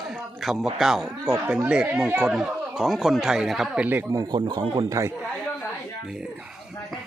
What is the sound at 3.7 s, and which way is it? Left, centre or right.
Speech, right.